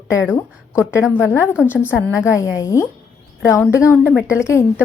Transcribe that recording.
కొట్టడం వల్ల అవి కొంచెం సన్నగా అయ్యాయి. రౌండ్గా ఉండే మెట్టలకే ఇంత